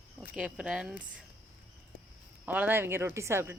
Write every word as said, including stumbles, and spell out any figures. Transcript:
Okay friends, அவ்வளோதான். இவங்க ரொட்டி சாப்பிட்டுட்டு.